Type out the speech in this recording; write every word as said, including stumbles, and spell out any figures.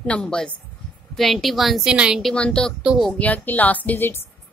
Numbers. Twenty one से ninety one तक तो हो गया कि लास्ट डिजिट्स।